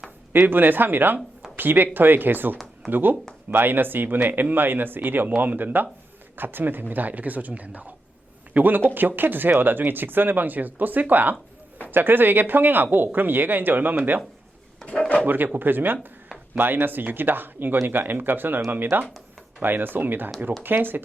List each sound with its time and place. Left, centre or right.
0.3 s speech: right
14.8 s speech: left
15.5 s speech: right